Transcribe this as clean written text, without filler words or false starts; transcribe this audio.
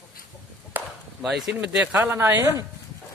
भैंसिन में देखा ला नहीं।